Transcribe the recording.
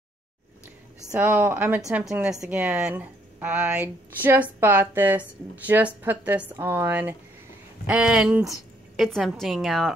So I'm attempting this again. I just bought this, just put this on, and it's emptying out.